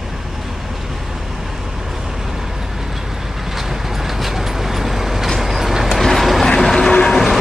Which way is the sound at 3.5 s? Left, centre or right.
Centre.